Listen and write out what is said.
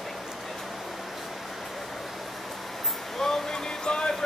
You only need libraries.